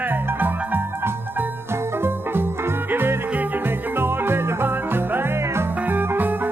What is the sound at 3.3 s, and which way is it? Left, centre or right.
Music, right.